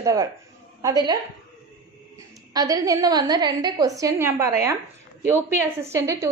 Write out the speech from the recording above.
അതിൽ നിന്ന് വന്ന രണ്ട് ക്വസ്റ്റ്യൻ ഞാൻ പറയാം. UP assistant.